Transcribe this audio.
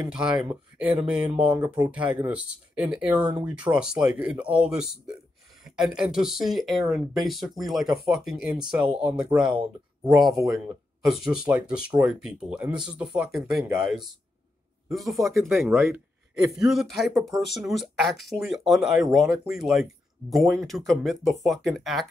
Time anime and manga protagonists, in Eren we trust, like, in all this, and to see Eren basically like a fucking incel on the ground, groveling, has just like destroyed people. And this is the fucking thing, guys. This is the fucking thing, right? If you're the type of person who's actually unironically like going to commit the fucking act